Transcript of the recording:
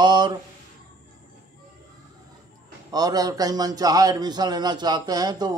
और अगर कहीं मनचाहा एडमिशन लेना चाहते हैं तो।